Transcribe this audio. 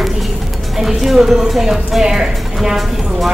Deep, and you do a little thing of flair, and now people are watching.